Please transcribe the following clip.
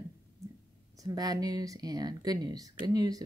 Some bad news and good news. Good news.